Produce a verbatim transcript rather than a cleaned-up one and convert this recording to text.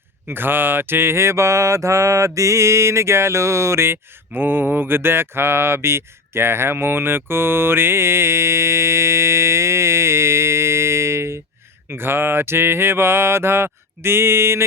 ঘাটে বাঁধা দিন গেল রে, মুখ দেখাবি কেমন করে। ঘাটে বাঁধা দিন।